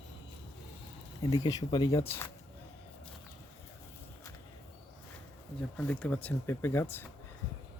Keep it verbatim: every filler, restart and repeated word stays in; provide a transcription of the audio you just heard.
এদিকে সুপারি গাছ, এই যে আপনারা দেখতে পাচ্ছেন পেঁপে গাছ।